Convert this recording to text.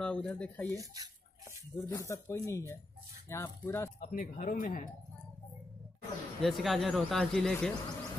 उधर दिखाइए, दूर दूर तक कोई नहीं है, यहाँ पूरा अपने घरों में है। जैसे कि आज रोहतास जिले के।